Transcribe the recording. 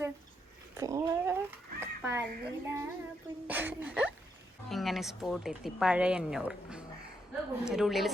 ഇങ്ങനെ സ്പോട്ട് എത്തി, പഴയന്നൂർ. ഒരു ഉള്ളിൽ.